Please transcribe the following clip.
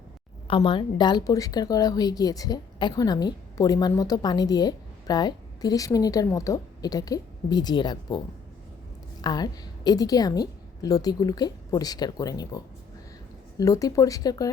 আমার ডাল পরিষ্কার করা হয়ে গিয়েছে। এখন আমি পরিমাণ মতো পানি দিয়ে প্রায় 30 মিনিটের মতো এটাকে ভিজিয়ে রাখবো। আর এদিকে আমি লতিগুলোকে পরিষ্কার করে নিব। লতি পরিষ্কার করার